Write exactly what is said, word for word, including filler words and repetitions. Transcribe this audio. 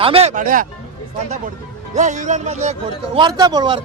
आमे भाड्या कोणता फोडतो? या हिरोईन मधले एक फोडतो, वरचा फोड, वरचा.